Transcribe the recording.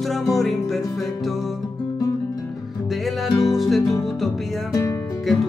Amor imperfecto, de la luz de tu utopía que tú.